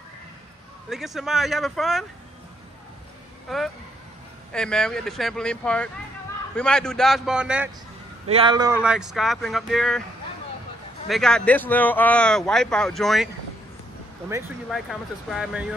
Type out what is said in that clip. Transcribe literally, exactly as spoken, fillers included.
Look at Samaya, you having fun? Uh, hey man, we at the trampoline park. We might do dodgeball next. They got a little like sky thing up there. They got this little uh wipeout joint. So make sure you like, comment, subscribe, man. You know.